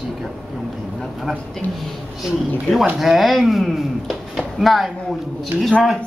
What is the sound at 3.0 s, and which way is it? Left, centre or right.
Speech, centre.